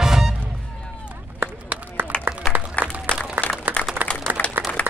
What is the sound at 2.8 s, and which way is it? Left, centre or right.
Applause, left.